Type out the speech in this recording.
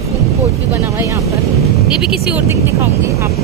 Food court भी बना हुआ है यहाँ पर, ये भी किसी और दिन दिखाऊंगी आपको।